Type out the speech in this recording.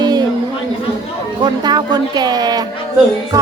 คนเฒ่าคนแก่